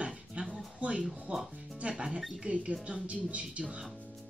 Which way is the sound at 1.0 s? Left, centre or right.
Centre.